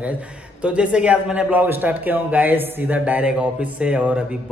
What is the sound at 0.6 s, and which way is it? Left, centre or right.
A man's voice, centre.